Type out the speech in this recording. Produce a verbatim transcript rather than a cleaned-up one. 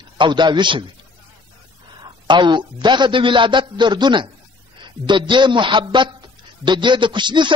او دا ویښه وي. او دغه د ولادت دردونه، د دې محبت، د دې د کوچني.